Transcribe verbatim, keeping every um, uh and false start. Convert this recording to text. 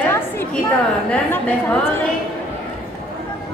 Kidane Mehari.